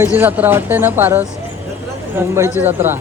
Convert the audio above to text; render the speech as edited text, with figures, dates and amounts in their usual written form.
मुंबईची जत्रा वाटते ना पारस, मुंबईची जत्रा.